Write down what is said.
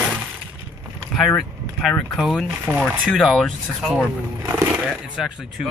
Pirate code for $2. It says 4. It's actually 2.